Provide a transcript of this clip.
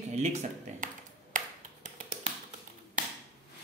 लिख सकते हैं।